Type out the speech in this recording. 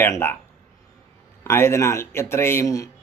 വേണ്ട. ആയതിനാൽ എത്രയും.